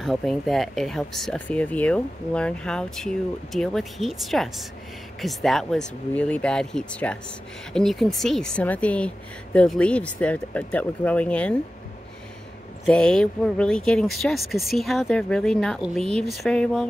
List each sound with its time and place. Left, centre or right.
0.0 s speech: centre
12.8 s speech: centre